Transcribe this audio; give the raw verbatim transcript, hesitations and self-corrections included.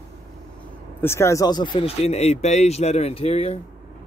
This car is also finished in a beige leather interior.